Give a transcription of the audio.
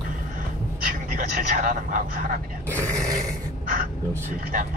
지금 네가 제일 잘하는 거 하고 살아 그냥. 역시. 그냥.